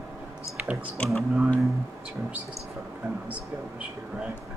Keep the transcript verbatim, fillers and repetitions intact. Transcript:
It's Hex one oh nine, two hundred sixty-five pounds. Yeah, that should be right.